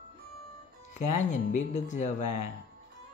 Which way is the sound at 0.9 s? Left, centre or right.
Left.